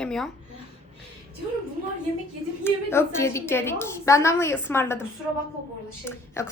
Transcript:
Yemiyor. Diyorum bunlar yemek yedi mi yemedi. Yok, yedik yedik. Ben Damla'yı ısmarladım. Kusura bakma bu arada şey. Yok.